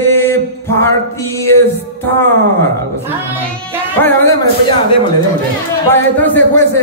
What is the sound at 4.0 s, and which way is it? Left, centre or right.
Music, centre.